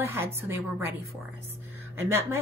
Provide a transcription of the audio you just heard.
Ahead so they were ready for us. I met my